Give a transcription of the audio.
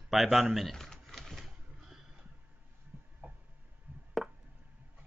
By about a minute.